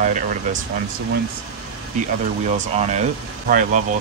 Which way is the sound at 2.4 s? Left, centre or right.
Right.